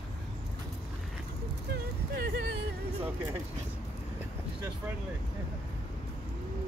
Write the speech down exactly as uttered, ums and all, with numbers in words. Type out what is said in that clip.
It's okay. She's, she's just friendly.